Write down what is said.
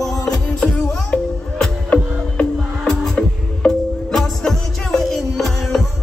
One and two. Last night you were in my room.